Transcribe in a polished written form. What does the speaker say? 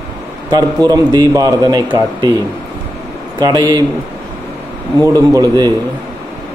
கற்பூரம் தீபாரதனை காட்டி கடையை மூடும் பொழுது.